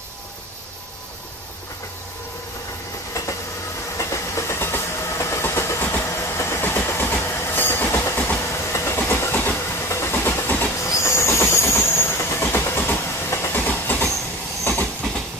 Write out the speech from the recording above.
(no speech)